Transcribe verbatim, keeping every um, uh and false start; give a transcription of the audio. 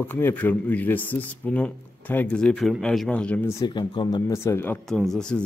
Bakımı yapıyorum ücretsiz. Bunu herkese yapıyorum. Ercüment Hocam Instagram kanalına mesaj attığınızda siz